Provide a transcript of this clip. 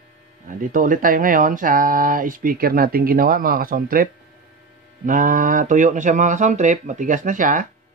Dito ulit tayo ngayon sa speaker natin ginawa mga ka-soundtrip. Na tuyo na siya mga ka-soundtrip, matigas na siya.